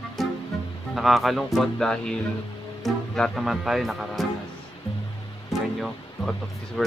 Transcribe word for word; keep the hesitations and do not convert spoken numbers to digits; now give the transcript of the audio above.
Nakakalungkot dahil lahat naman tayo nakaranas. Ganyo, out of this world.